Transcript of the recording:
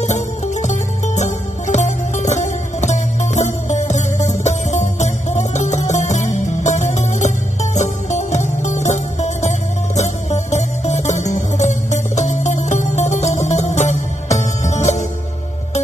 (no speech)